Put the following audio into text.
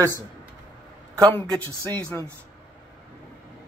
Listen, come get your seasonings.